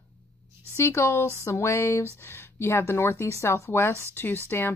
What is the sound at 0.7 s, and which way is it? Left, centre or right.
A woman's voice, left.